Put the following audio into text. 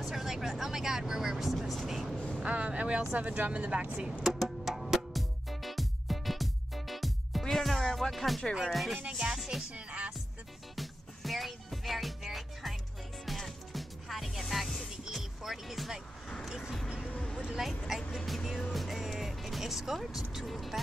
Sort of like, oh my God, we're where we're supposed to be. And we also have a drum in the back seat. We don't know what country we're in. I went in a gas station and asked the very, very, very kind policeman how to get back to the E40. He's like, if you would like, I could give you an escort to back.